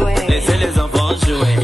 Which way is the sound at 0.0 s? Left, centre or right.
Centre.